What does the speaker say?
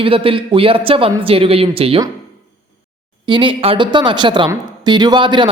ജീവിതത്തിൽ ഉയർച്ച വന്നു ചേരുകയും ചെയ്യും. ഇനി അടുത്ത നക്ഷത്രം തിരുവാതിര.